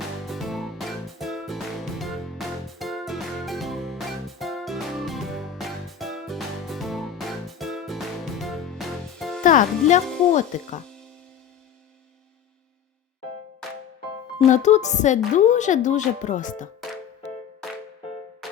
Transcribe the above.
Так, для котика. Но тут все дуже-дуже просто.